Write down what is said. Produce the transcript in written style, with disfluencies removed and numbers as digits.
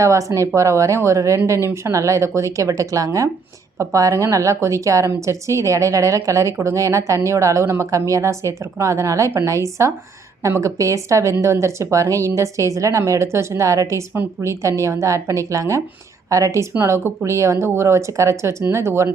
வாசனை போகிற வரையும் ஒரு 2 நிமிஷம் நல்லா இதை கொதிக்க விட்டுக்கலாங்க. இப்போ பாருங்கள், நல்லா கொதிக்க ஆரம்பிச்சிருச்சு. இதை இடையில இடையில கிளறி கொடுங்க. ஏன்னா தண்ணியோட அளவு நம்ம கம்மியாக தான் சேர்த்துருக்குறோம். அதனால் இப்போ நைஸாக நமக்கு பேஸ்ட்டாக வெந்து வந்துருச்சு பாருங்கள். இந்த ஸ்டேஜில் நம்ம எடுத்து வச்சிருந்த அரை டீஸ்பூன் புளி தண்ணியை வந்து ஆட் பண்ணிக்கலாங்க. அரை டீஸ்பூன் அளவுக்கு புளியை வந்து ஊற வச்சு கரைச்சி வச்சுருந்தோம். இது 1.